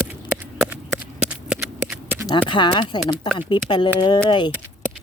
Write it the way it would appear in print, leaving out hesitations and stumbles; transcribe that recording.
นะคะ ใส่น้ำตาลปี๊บไปเลย